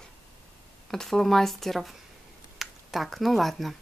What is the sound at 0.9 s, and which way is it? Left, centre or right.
Speech, centre.